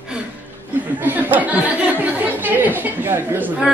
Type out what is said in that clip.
You got a grizzly bear.